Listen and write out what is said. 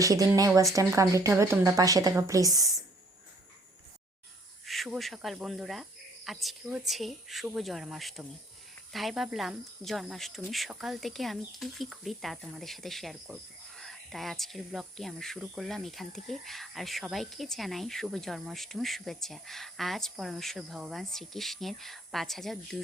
বেশি দিন নেই, watch time complete হবে, তোমরা পাশে থাকো প্লিজ। শুভ সকাল বন্ধুরা, আজকে হচ্ছে শুভ জন্মাষ্টমী। তাই ভাবলাম জন্মাষ্টমী সকাল থেকে আমি কি কি করি তা তোমাদের সাথে শেয়ার করব। তাই আজকের ব্লগটি আমি শুরু করলাম এখান থেকে। আর সবাইকে জানাই শুভ জন্মাষ্টমীর শুভেচ্ছা। আজ পরমেশ্বর ভগবান শ্রীকৃষ্ণের 5200।